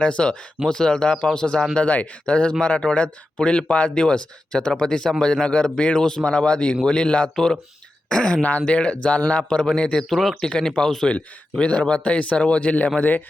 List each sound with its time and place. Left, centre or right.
0.0 s speech: left
1.7 s a man's voice: left
7.3 s speech: centre
8.1 s a man's voice: left
10.0 s speech: centre
10.4 s speech: centre
11.6 s a man's voice: left